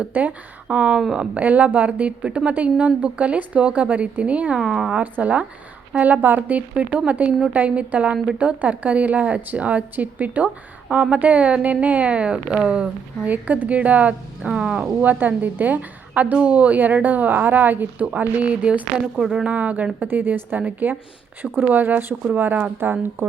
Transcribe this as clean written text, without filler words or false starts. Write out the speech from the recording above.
ಎಲ್ಲ ಬರೆದಿಟ್ಬಿಟ್ಟು ಮತ್ತು ಇನ್ನೊಂದು ಬುಕ್ಕಲ್ಲಿ ಶ್ಲೋಕ ಬರಿತೀನಿ 6 ಸಲ. ಎಲ್ಲ ಬರೆದಿಟ್ಬಿಟ್ಟು ಮತ್ತು ಇನ್ನೂ ಟೈಮ್ ಇತ್ತಲ್ಲ ಅಂದ್ಬಿಟ್ಟು ತರಕಾರಿ ಎಲ್ಲ ಹಚ್ಚಿಟ್ಬಿಟ್ಟು, ಮತ್ತು ನಿನ್ನೆ ಎಕ್ಕದ ಗಿಡ ಹೂವು ತಂದಿದ್ದೆ. ಅದು 2 ಹಾರ ಆಗಿತ್ತು. ಅಲ್ಲಿ ದೇವಸ್ಥಾನಕ್ಕೆ ಕೊಡೋಣ, ಗಣಪತಿ ದೇವಸ್ಥಾನಕ್ಕೆ ಶುಕ್ರವಾರ ಶುಕ್ರವಾರ ಅಂತ.